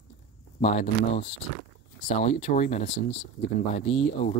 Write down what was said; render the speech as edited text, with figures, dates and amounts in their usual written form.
By the most salutary medicines given by thee, O.